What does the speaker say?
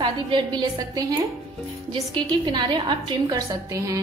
सादी ब्रेड भी ले सकते हैं जिसके के किनारे आप ट्रिम कर सकते हैं।